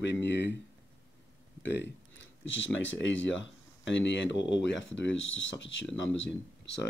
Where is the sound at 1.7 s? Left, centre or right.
Left.